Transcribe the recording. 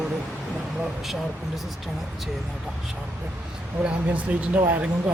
നമ്മൾ ഷാർപ്പിന്റെ സിസ്റ്റമാണ് ചെയ്യുന്നത് കേട്ടോ. ഷാർപ്പ് അതുപോലെ ആംബിയൻസ് ലൈറ്റിന്റെ വയറിങ്ങും.